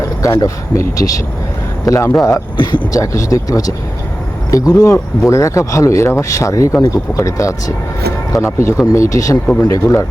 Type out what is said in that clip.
Kind of meditation. তাহলে আমরা যা কিছু দেখতে পাচ্ছি এগুলো বলে রাখা ভালো, এর আবার শারীরিক অনেক উপকারিতা আছে। কারণ আপনি যখন মেডিটেশন করবেন রেগুলার,